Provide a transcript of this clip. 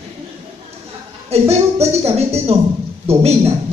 El Facebook prácticamente nos domina.